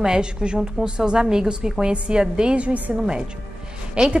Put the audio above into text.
México junto com seus amigos que conhecia desde o ensino médio. Entre